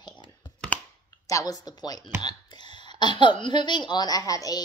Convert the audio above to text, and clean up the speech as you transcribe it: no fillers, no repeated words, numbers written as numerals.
Pan. That was the point in that. Moving on, I have a